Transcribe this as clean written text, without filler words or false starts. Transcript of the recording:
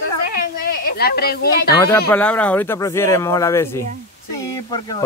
La pregunta. En otras palabras, ahorita prefiere mejor la Bessie. Sí, porque...